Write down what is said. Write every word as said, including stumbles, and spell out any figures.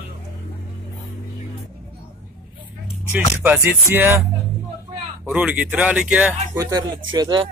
Uchinchi pozitsiya, rul gidrolika ko'tarilib tushadi.